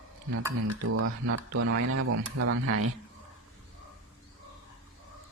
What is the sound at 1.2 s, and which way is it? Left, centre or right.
Speech, right.